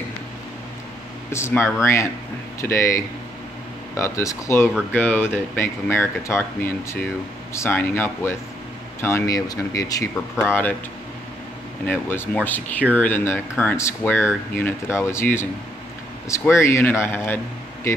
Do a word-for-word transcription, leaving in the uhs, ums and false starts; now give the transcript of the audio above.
This is my rant today about this Clover Go that Bank of America talked me into signing up with, telling me it was gonna be a cheaper product and it was more secure than the current Square unit that I was using. The Square unit I had gave